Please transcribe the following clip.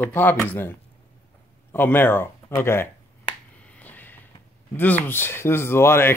The Poppies then. Oh, Marrow. Okay. This is a lot of